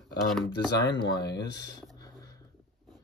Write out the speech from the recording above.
Design-wise,